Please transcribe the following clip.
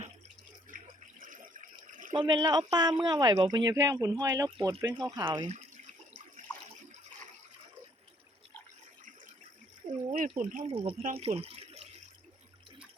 บ่แม่นเลาเอาปลาเมือไว้บ่ พ่อใหญ่แพง พุ้นฮอยลาวปลดเป็นขาวๆ อยู่ อุ้ย พุ้น ทางพุ้นกับทางพุ้น